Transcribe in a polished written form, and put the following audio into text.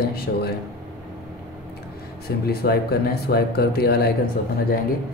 Show है। Simply swipe करना है, स्वाइप करते ही all icons open हो जाएंगे।